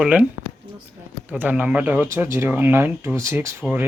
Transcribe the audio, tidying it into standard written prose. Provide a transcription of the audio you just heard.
বললেন? নুসরাত। তো তার নাম্বারটা হচ্ছে 0192648।